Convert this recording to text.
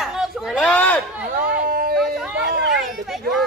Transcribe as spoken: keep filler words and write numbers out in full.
Ngồi xuống lên. Hai, ba, đừng có vô.